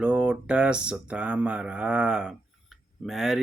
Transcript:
Lotus తామర.